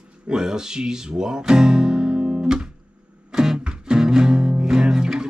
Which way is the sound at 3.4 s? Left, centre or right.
Centre.